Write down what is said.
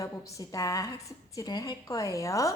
봅시다. 학습지를 할 거예요.